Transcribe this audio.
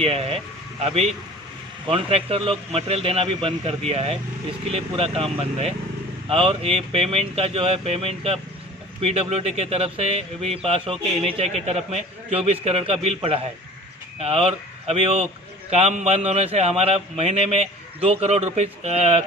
दिया है। अभी कॉन्ट्रैक्टर लोग मटेरियल देना भी बंद कर दिया है, इसके लिए पूरा काम बंद है। और ये पेमेंट का जो है, पेमेंट का पीडब्ल्यूडी के तरफ से भी पास होके एनएचएआई के तरफ में 24 करोड़ का बिल पड़ा है। और अभी वो काम बंद होने से हमारा महीने में 2 करोड़ रुपए।